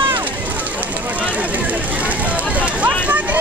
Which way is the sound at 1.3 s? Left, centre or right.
Right.